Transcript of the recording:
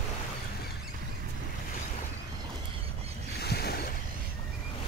(no speech)